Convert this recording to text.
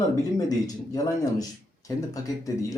Bilinmediği için yalan yanlış kendi paketlediği.